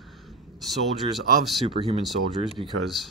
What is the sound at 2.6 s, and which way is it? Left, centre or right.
Speech, centre.